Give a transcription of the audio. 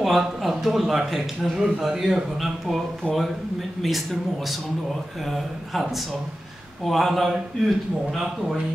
Att dollartecknen rullar i ögonen på Mr Mawson då, Hudson. Och han har utmålat då i